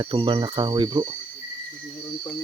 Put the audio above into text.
Tumbang na kahoy, bro. Meron pang.